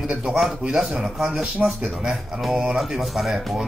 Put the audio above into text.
ングでドカンと食い出すような感じはしますけどね、なんて言いますかね、こう。